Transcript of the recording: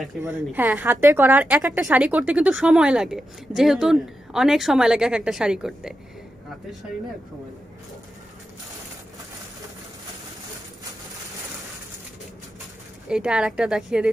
একেবারে। হ্যাঁ, হাতে করার এক একটা শাড়ি করতে কিন্তু সময় লাগে, যেহেতু অনেক সময় লাগে এক একটা শাড়ি করতে। হাতের শাড়ি না, এক সময় লাগে। এটা আর একটা দেখিয়ে।